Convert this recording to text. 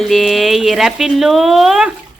ले येरा पिल्लू.